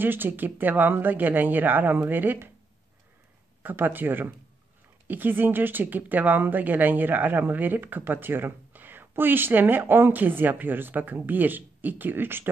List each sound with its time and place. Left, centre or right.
0.0 s speech: right
3.6 s speech: right